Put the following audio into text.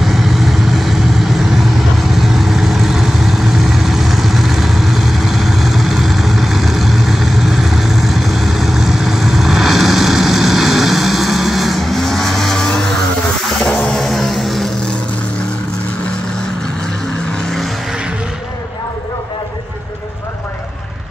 Now 0 issues in this left lane.